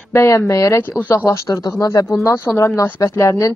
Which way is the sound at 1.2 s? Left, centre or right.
Left.